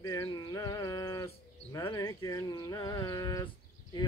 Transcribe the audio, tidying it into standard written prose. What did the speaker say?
الناس، ملك الناس.